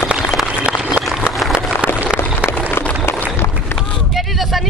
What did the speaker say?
Queridos.